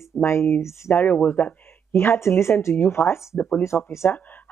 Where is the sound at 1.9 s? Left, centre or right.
Left.